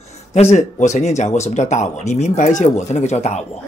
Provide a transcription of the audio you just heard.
但是我曾经讲过，什么叫大我？你明白一切我的那个叫大我。